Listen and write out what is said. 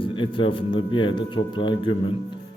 Etrafında bir yerde toprağa gömün.